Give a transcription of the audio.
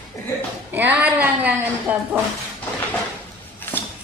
யார் வாங்குறாங்கன்னு பார்ப்போம்.